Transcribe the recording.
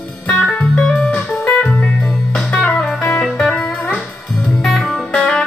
(no speech)